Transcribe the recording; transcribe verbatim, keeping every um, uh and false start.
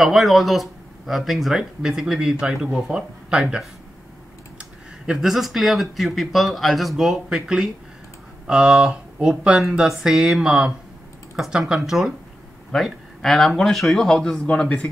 Avoid all those uh, things, right? Basically, we try to go for typedef. If this is clear with you people, I'll just go quickly uh, open the same uh, custom control, right? And I'm gonna show you how this is gonna basically.